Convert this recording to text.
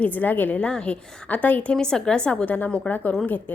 भिजला गेलेला आहे. आता इथे मी सगळा साबुदाणा मोकळा करून घेतलेला.